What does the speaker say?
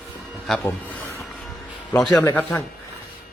นะครับผม ลองเชื่อมเลยครับช่าง